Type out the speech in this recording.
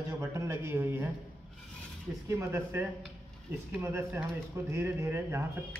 जो बटन लगी हुई है इसकी मदद से हम इसको धीरे धीरे यहाँ से।